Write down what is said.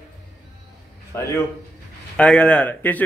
Valeu. Aí, galera, quem chegou?